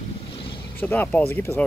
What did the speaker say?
Deixa eu dar uma pausa aqui, pessoal.